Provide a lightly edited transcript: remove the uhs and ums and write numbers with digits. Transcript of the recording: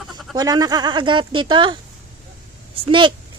Walang nakakakagat dito? Snake.